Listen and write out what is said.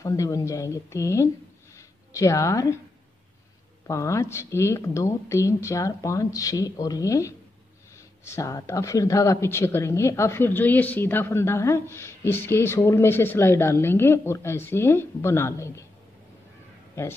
फंदे बन जाएंगे 3 4 5, 1 2 3 4 5 6 और ये 7। अब फिर धागा पीछे करेंगे। अब फिर जो ये सीधा फंदा है इसके इस होल में से सिलाई डाल लेंगे और ऐसे बना लेंगे ऐसे।